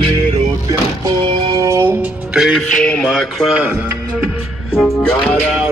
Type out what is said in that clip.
Little dimple, pay for my crime. Got out.